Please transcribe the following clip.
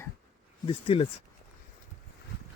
दिसतीलच.